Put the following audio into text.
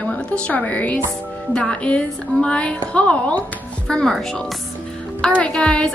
I went with the strawberries. That is my haul from Marshalls. All right guys,